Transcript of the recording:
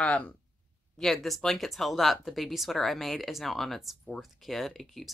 Yeah, this blanket's held up. The baby sweater I made is now on its fourth kid. It keeps